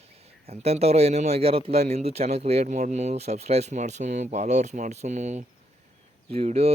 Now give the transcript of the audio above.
ಎಂತೆಂಥವ್ರು ಏನೇನೋ ಆಗ್ಯಾರತ್ಲ. ನಿಂದು channel create ಮಾಡ್ನು, subscribes ಮಾಡ್ಸುನು, followers ಮಾಡ್ಸುನು. ಈ ವಿಡಿಯೋ.